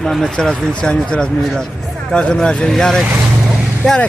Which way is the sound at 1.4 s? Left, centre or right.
Centre.